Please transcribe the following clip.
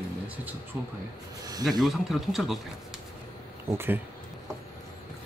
세척 초음파에 그냥 이 상태로 통째로 넣어도 돼요. 오케이.